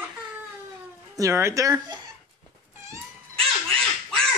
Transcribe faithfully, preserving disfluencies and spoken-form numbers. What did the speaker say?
You all right there?